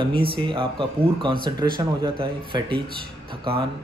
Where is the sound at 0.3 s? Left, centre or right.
Centre.